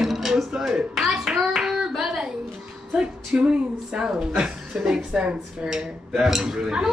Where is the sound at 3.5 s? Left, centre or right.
Right.